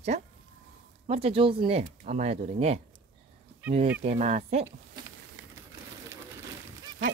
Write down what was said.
ちゃん、まるちゃん上手ね。雨宿りね。濡れてません。はい。